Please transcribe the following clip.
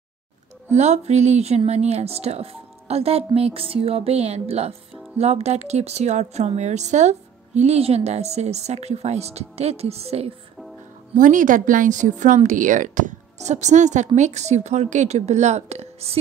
Love, religion, money and stuff, all that makes you obey and bluff. Love that keeps you out from yourself, religion that says sacrificed death is safe. Money that blinds you from the earth, substance that makes you forget your beloved.